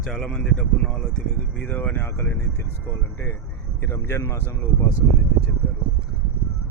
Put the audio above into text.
చాలామంది డబ్బున్న వాళ్ళకి తెలియదు, బీదవాని ఆకలి అనేది తెలుసుకోవాలంటే ఈ రంజాన్ మాసంలో ఉపవాసం అనేది చెప్పారు.